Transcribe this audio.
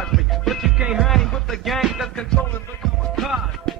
Me, but you can't hang with the gang that's controlling the kamikaze.